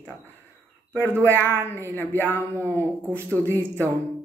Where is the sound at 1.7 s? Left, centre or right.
Left.